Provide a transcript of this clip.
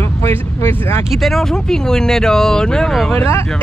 Pues aquí tenemos un pingüinero nuevo, ¿verdad?